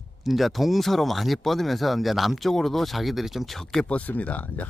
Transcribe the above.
이제 동서로 많이 뻗으면서 이제 남쪽으로도 자기들이 좀 적게 뻗습니다. 이제.